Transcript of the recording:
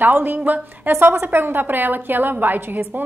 Tal língua, é só você perguntar para ela que ela vai te responder.